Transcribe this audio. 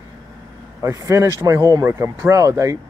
I finished my homework. I'm proud. I